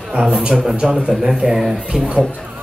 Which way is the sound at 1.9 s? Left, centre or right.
Right.